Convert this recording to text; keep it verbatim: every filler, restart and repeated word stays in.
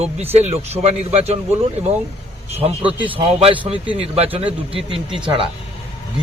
চব্বিশের লোকসভা নির্বাচন বলুন এবং সম্প্রতি সমবায় সমিতি নির্বাচনে দুটি তিনটি ছাড়া।